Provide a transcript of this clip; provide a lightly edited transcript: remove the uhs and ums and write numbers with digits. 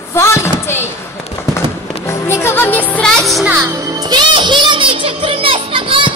Volite ih. Neka vam je srećna 2014. Godina.